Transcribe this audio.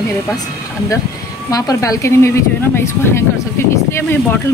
मेरे पास अंदर, वहाँ पर बालकनी में भी जो है ना मैं इसको हैंग कर सकती हूँ, इसलिए मैं बॉटल।